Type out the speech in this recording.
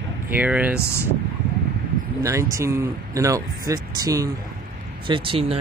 Here is 15.